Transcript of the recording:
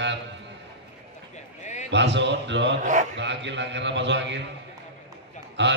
Masuk Don Agil Angara, masuk Agil.